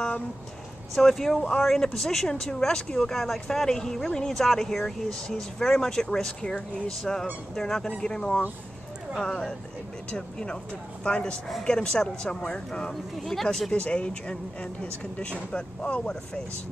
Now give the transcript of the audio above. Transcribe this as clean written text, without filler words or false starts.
So if you are in a position to rescue a guy like Fatty, he really needs out of here. He's very much at risk here. They're not going to give him long to, you know, to find us, get him settled somewhere because of his age and his condition. But oh, what a face.